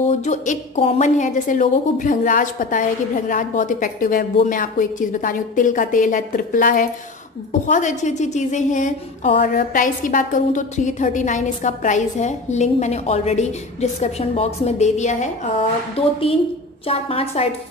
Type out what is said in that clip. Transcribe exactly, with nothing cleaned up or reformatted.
जो एक कॉमन है, जैसे लोगों को भृंगराज पता है कि भृंगराज बहुत इफेक्टिव है, वो मैं आपको एक चीज़ बता रही हूँ। तिल का तेल है, त्रिफला है, बहुत अच्छी अच्छी चीज़ें हैं। और प्राइस की बात करूँ तो three thirty nine इसका प्राइस है। लिंक मैंने already description box में दे दिया है। आ, दो तीन चार पाँच साइट।